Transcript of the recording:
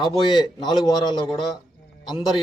రాబోయే 4 వారాల్లో కూడా అందరి.